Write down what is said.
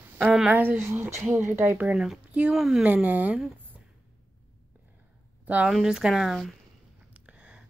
I have to change her diaper in a few minutes. So I'm just gonna